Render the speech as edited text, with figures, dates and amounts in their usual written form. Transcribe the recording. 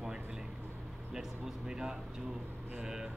Point मिलेंगे। Let's suppose मेरा जो